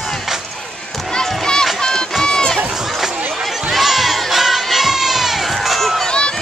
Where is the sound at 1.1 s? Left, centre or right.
Centre.